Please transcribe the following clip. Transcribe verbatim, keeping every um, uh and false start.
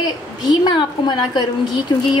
भी मैं आपको मना करूँगी क्योंकि ये।